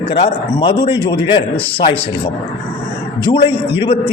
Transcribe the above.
இருக்கிறார் மதுரை ஜோதிடர் சாய் செல்வம். ஜூலை 20.